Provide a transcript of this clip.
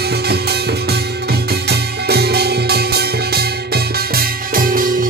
(no speech)